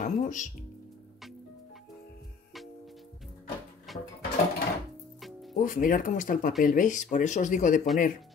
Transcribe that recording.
Vamos. Uf, mirad cómo está el papel, ¿veis? Por eso os digo de poner.